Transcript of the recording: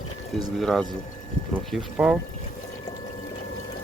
Тиск зразу трохи впав.